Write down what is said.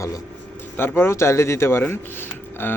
ভালো। তারপরেও চাইলে দিতে পারেন।